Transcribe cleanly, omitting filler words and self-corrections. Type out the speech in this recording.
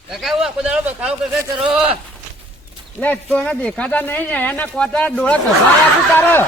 કાકા, હું આખો દાડો બખાડો કર કર કરો. લે, તોને દેખાતા નહીં ને એના કોટા ડોળા કસવા રાખું તારે.